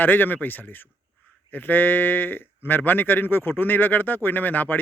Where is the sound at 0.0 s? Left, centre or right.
Left.